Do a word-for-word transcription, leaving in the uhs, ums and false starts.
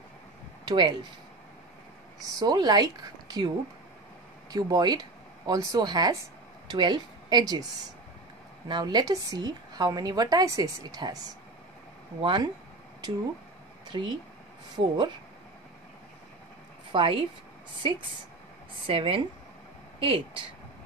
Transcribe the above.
twelve. So like cube, cuboid also has twelve edges. Now let us see how many vertices it has. one, two, three, four, five, six, seven, eight.